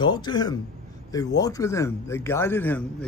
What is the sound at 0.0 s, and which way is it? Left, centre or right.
A man's voice, centre.